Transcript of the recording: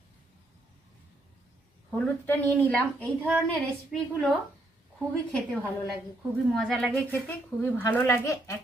হলুদটা নিয়ে নিলাম। এই ধরনের রেসিপিগুলো খুবই খেতে ভালো লাগে, খুবই মজা লাগে খেতে, খুবই ভালো লাগে।